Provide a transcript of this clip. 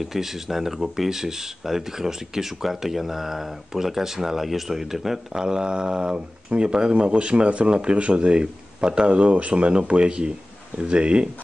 Ζητήσεις να ενεργοποιήσεις δηλαδή τη χρεωστική σου κάρτα για να πώς να κάνεις συναλλαγές στο ίντερνετ. Αλλά για παράδειγμα, εγώ σήμερα θέλω να πληρώσω ΔΕΗ. Πατάω εδώ στο μενού που έχει ΔΕΗ.